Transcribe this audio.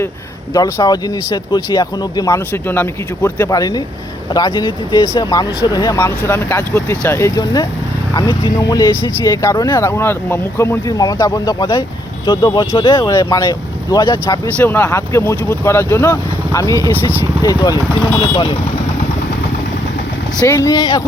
জলসা নিষেধ করছি, এখন অবধি মানুষের জন্য আমি কিছু করতে পারিনি। রাজনীতিতে এসে মানুষের হয়ে মানুষের আমি কাজ করতে চাই, এই জন্যে আমি তৃণমূলে এসেছি। এই কারণে আর ওনার মুখ্যমন্ত্রী মমতা বন্দ্যোপাধ্যায় 14 বছরে মানে 2026-এ ওনার হাতকে মজবুত করার জন্য আমি এসেছি এই দলে, তৃণমূলের দলে। সেই নিয়ে এখন।